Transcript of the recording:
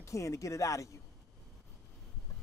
I can to get it out of you.